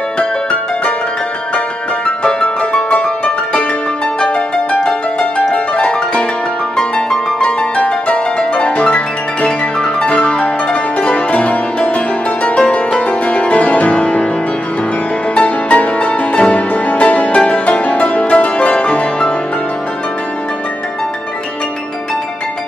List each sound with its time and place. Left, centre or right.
0.2 s music: left
2.0 s music: left
5.5 s music: left
15.3 s music: left